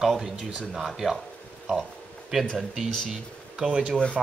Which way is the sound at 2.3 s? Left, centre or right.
Centre.